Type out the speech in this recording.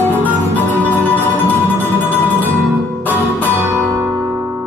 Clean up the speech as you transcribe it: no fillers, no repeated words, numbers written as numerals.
(no speech)